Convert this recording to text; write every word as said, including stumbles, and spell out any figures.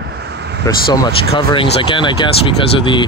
There's so much coverings. Again, I guess because of the